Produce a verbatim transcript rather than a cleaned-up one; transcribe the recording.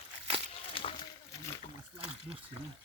মাছ লাগছে না।